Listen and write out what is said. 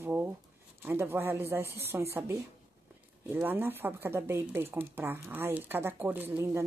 Ainda vou realizar esse sonho, sabia? Ir lá na fábrica da B&B comprar. Ai, cada cor linda.